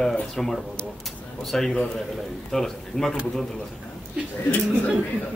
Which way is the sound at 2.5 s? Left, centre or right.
Centre.